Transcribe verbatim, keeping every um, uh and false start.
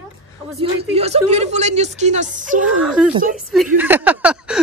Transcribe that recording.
I was You're, you're so beautiful and your skin is so, so beautiful.